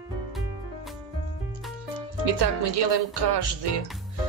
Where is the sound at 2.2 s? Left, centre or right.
Right.